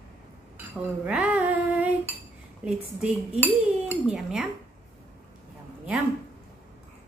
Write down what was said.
Alright, let's dig in. Yum, yum. Yum, yum.